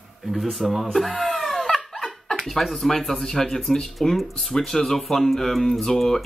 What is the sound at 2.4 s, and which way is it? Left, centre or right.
Speech, centre.